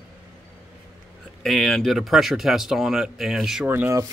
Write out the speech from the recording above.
And did a pressure test on it, and sure enough,